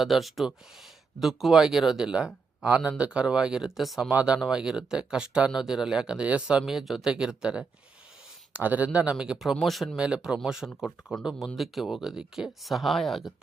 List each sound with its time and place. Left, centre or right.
0.0 s speech: centre
4.1 s speech: centre
10.0 s speech: centre